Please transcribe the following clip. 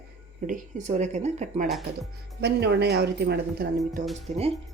ನೋಡಿ, ಈ ಸೋರೆಕಾಯಿನ ಕಟ್ ಮಾಡಿ ಹಾಕೋದು. ಬನ್ನಿ ನೋಡೋಣ ಯಾವ ರೀತಿ ಮಾಡೋದು ಅಂತ ನಾನು ನಿಮಗೆ ತೋರಿಸ್ತೀನಿ.